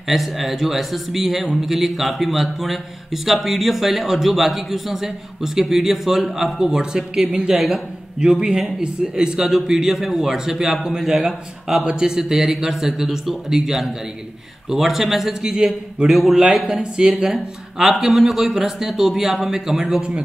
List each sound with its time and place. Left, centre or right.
0.1 s a man's voice: centre